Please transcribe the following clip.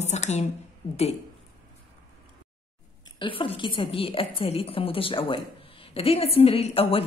المستقيم D. الفرض الكتابي الثالث، النموذج الأول. لدينا التمرين الأول.